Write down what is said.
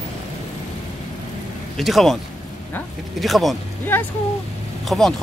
Is die gewond? Ja? Is die gewond? Ja, is gewoon. Gewond.